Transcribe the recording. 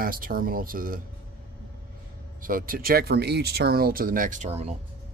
Last terminal to the, so check from each terminal to the next terminal.